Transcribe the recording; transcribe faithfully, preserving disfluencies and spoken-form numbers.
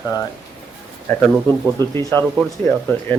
একটা নতুন পদ্ধতি চালু করছি, অর্থাৎ।